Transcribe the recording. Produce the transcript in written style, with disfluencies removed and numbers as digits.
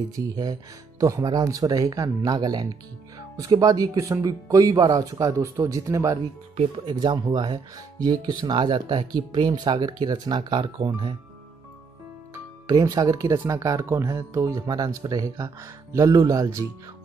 जी है। तो हमारा आंसर रहेगा नागालैंड की। उसके बाद ये क्वेश्चन भी कई बार आ चुका है दोस्तों, जितने बार भी पेपर एग्जाम हुआ है ये क्वेश्चन आ जाता है कि प्रेम सागर की रचनाकार कौन है। प्रेम सागर की रचनाकार कौन है? तो हमारा आंसर रहेगा लल्लू लाल जी।